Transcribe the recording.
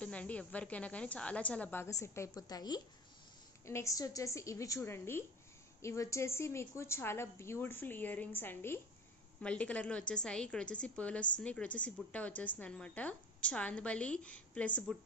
ఉంటుందండి. ఎవరికైనా కానీ చాలా చాలా బాగా సెట్ అయిపోతాయి. నెక్స్ట్ వచ్చేసి ఇవి చూడండి. ఇవి వచ్చేసి మీకు చాలా beautiful ear rings అండి. మల్టీ కలర్లో వచ్చేసాయి. ఇక్కడ వచ్చేసి పర్ల్ వస్తుంది, ఇక్కడ వచ్చేసి బుట్ట వచ్చేస్తుంది అనమాట. చాందబలి ప్లస్ బుట్ట.